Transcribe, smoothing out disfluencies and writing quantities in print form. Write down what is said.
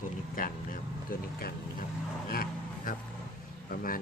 ตัวนี้กันนะครับ ตัวนี้กันนะครับนะครับ ประมาณ